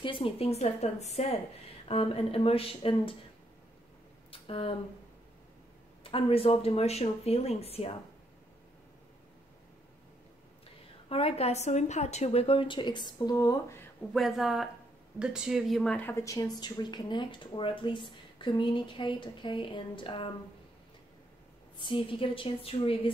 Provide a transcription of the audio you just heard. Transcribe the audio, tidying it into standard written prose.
Excuse me, things left unsaid, and emotion and unresolved emotional feelings here. All right, guys, so in part two, we're going to explore whether the two of you might have a chance to reconnect or at least communicate, okay, and see if you get a chance to revisit.